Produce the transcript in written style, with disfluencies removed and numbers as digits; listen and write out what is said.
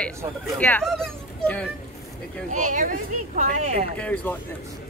Yeah. It goes like this. Everybody be quiet. It goes like this.